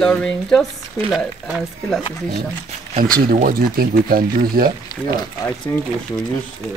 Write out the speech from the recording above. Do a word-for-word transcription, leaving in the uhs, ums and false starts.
Tailoring, just skill, uh, skill acquisition. And Chidi, what do you think we can do here? Yeah, I think we should use uh,